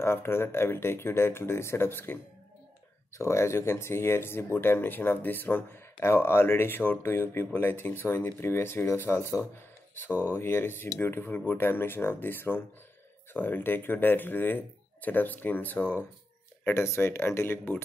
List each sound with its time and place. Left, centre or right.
0.0 s speech: left
3.2 s speech: left